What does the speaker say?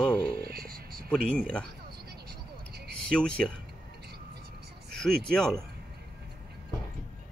哦，不理你了，休息了，睡觉了。